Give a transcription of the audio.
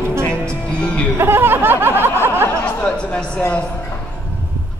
Pretend to be you. I just thought to myself,